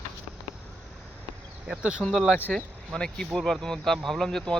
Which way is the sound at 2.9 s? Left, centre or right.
Centre.